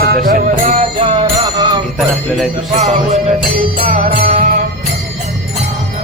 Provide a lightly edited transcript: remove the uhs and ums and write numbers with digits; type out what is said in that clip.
दर्शन भाविक घेताना आपल्याला हे दृश्य पाहावयास मिळत आहे.